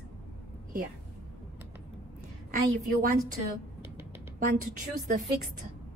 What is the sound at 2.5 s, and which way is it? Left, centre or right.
Speech, right.